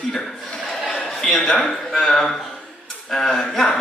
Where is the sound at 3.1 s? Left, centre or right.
Centre.